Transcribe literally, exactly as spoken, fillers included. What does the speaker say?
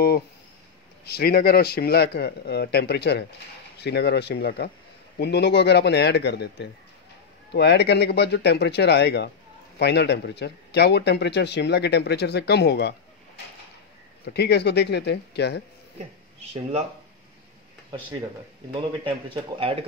श्रीनगर और शिमला का टेम्परेचर है, श्रीनगर और शिमला का, उन दोनों को अगर अपन ऐड कर देते हैं तो ऐड करने के बाद जो टेम्परेचर आएगा, फाइनल टेम्परेचर, क्या वो टेम्परेचर शिमला के टेम्परेचर से कम होगा? तो ठीक है, इसको देख लेते हैं क्या है। ठीक है, शिमला और श्रीनगर इन दोनों के टेम्परेचर को ऐड।